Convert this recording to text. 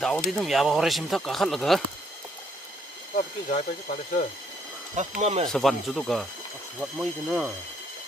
Daodi dum yaba hore sim thak kakhatlaga. Savan chu tu ka. Savan mai tu na.